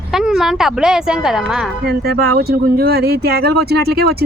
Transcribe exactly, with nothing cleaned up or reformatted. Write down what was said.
కానీ మనం టబ్లో వేసాం కదమ్మా. ఎంత బాగా వచ్చిన గుంజు అది, తేగలకు వచ్చినట్లకే వచ్చింది.